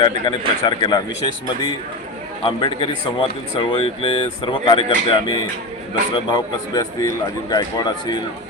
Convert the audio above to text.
या ठिकाणी प्रचार केला. विशेषमध्ये आंबेडकरी समूहातील चळवळीतले सर्व कार्यकर्ते, आम्ही दशरथभाऊ कसबे असतील, अजित गायकवाड असतील.